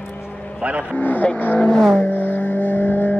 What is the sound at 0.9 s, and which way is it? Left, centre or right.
Speech, left.